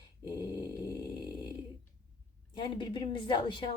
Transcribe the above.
Yani birbirimize alışan.